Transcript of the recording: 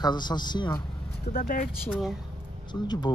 Casas são assim, ó. Tudo abertinha. Tudo de boa.